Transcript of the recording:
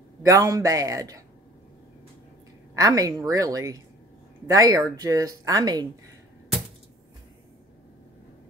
Gone bad. I mean, really, they are just, I mean,